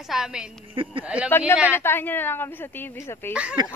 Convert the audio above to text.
Sa amin. Alam Pag niyo na. nabalitaan niyo na lang kami sa TV, sa Facebook.